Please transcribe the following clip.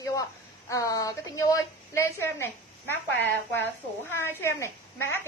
Yêu ạ. Các tình yêu ơi, lên cho em này, mã quà, quà số 2 cho em này, mã.